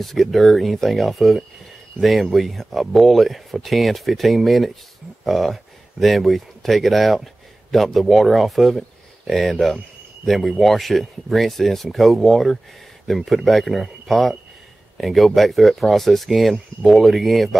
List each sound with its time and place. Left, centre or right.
0.0 s speech: centre